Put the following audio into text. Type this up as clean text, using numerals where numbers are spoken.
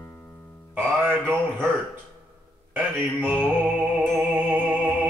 I don't hurt anymore.